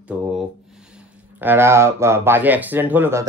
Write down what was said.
তো একটা বাজে অ্যাক্সিডেন্ট হলো, তাতে।